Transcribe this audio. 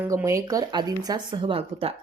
मयेकर आदींचा सहभाग होता.